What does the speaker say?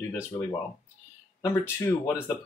Do this really well. Number two, what is the